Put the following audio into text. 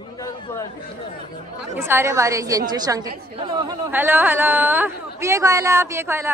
ये सारे हमारे 研究生 के। Hello hello, 毕业快乐，毕业快乐。